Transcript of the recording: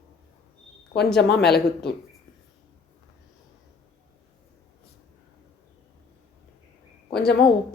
கொஞ்சமாக மிளகுத்தூள், கொஞ்சமாக உப்பு.